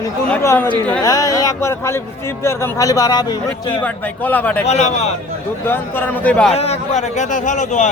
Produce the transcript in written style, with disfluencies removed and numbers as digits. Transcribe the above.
কোনো রকমেরই নেই। হ্যাঁ, একবার খালি চিপ দেওয়ার কাম, খালি বাড়াবি। এটা কি বাট ভাই? কলা বাট। কলা বাট। দুধ দহন করার মতোই বাট। একবারে গেদা ছালো দোয়া।